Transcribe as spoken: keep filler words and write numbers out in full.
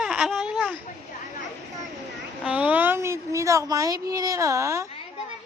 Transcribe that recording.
อะไรล่ะ เออ มีมีดอกไม้ให้พี่ด้วยเหรอ?